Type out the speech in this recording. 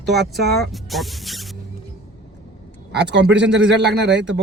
तो आज कॉम्पिटिशनचा रिझल्ट लागणार आहे, तर.